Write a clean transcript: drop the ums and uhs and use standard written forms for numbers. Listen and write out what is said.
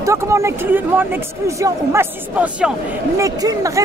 Donc mon exclusion ou ma suspension n'est qu'une